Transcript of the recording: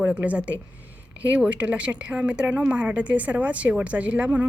ओळखले जाते. ही गोष्ट लक्षात ठेवा मित्रांनो, महाराष्ट्रातील सर्वात शेवटचा जिल्हा म्हणून.